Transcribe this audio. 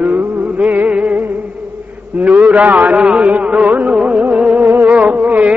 দুলে, নুরানি তনু ওকে।